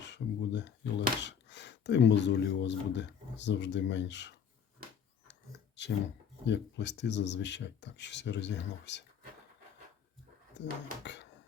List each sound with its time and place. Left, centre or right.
0.1 s speech: left
5.3 s a sound: left
6.4 s speech: left
10.6 s speech: left
11.0 s music: left